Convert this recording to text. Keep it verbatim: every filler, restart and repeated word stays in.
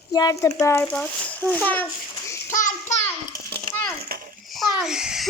Yerde berbat. Tank, tank, tank, tank, tank.